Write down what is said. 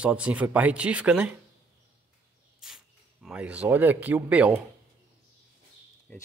Só assim foi para retífica, né? Mas olha aqui o BO. A gente